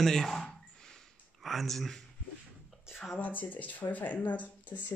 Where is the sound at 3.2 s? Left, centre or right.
Left.